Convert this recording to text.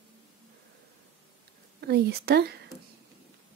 Ahí está.